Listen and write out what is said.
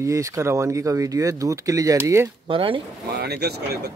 ये इसका रवानगी का वीडियो है, दूध के लिए जा रही है महारानी। महारानी।